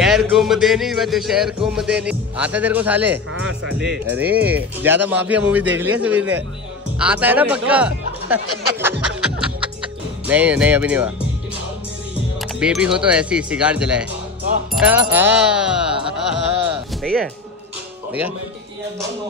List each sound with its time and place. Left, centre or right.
0.0 s speech: centre
3.3 s speech: right
4.1 s speech: centre
10.2 s speech: centre
12.4 s speech: centre